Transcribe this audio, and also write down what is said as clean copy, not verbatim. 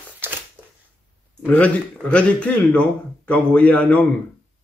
Ridicule, non? Quand vous voyez un homme.